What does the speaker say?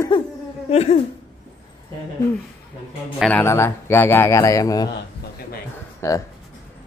Nè nè nè, ra đây em. Còn cái màn.